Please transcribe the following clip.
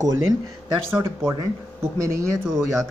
That's not important, book में नहीं है तो याद।